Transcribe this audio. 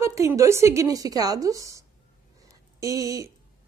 Tem dois significados e